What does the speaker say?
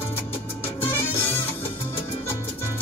(no speech)